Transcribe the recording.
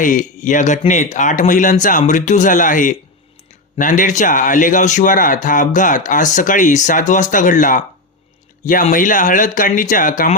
या घटनेत 8 महिलांचा मृत्यू झाला आहे. नांदेडच्या आलेगाव शिवारात हा अपघात आज सकाळी 7 वाजता घडला. या महिला हळद काढणीच्या कामात.